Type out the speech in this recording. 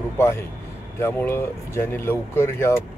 कृपा आहे. त्यामुळं ज्यांनी लवकर ह्या.